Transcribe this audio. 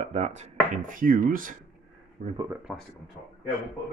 Let that infuse. We're going to put a bit of plastic on top. Yeah, we'll put a